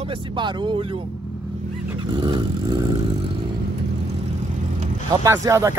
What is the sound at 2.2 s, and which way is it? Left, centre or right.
Speech, centre.